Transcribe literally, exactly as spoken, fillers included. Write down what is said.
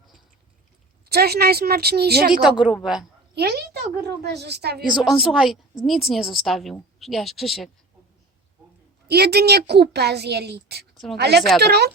Coś najsmaczniejszego. Jelito grube. Jelito grube zostawił. Jezu, on, słuchaj, nic nie zostawił. Jaś, Krzysiek. Jedynie kupę z jelit. Ale Którą tak zjadł. którą